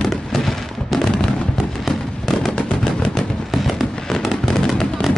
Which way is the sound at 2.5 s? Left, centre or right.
Centre.